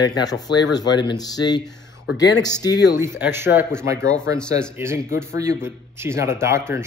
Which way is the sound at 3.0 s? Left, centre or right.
Centre.